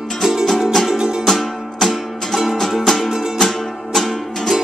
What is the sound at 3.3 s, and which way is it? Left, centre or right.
Music, centre.